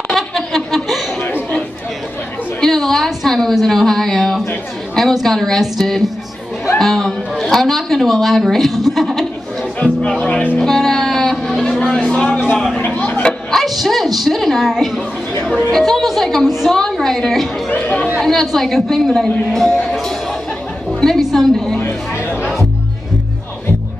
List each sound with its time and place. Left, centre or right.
0.1 s a sound: centre
2.6 s a woman's voice: centre
9.8 s speech: centre
10.6 s a sound: centre; by 13.2 s left
13.2 s a woman's voice: centre
17.6 s speech: left
18.2 s a woman's voice: centre
22.3 s music: centre